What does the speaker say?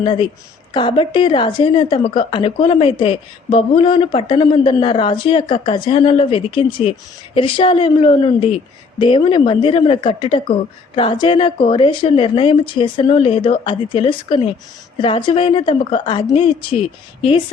ఉన్నది. కాబట్టి రాజైన తమకు అనుకూలమైతే బబులోను పట్టణమందున్న రాజు యొక్క ఖజానాలో వెదికించి యెరూషలేములో నుండి దేవుని మందిరమును కట్టుటకు రాజైన కోరెషు నిర్ణయం చేసెనో లేదో అది తెలుసుకుని రాజువైన తమకు ఆజ్ఞ ఇచ్చి ఈ